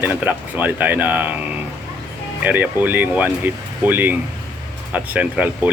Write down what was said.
Ng truck, sumali tayo ng area pulling, one hit pulling at central pulling.